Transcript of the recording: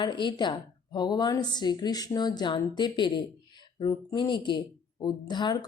আর এটা ভগবান শ্রীকৃষ্ণ জানতে পেরে রুক্মিণীকে উদ্ধার।